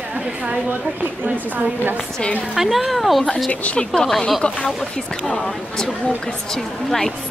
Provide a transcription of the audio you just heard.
How cute he's just walking us to. I know! He's literally got out of his car to walk us to the place.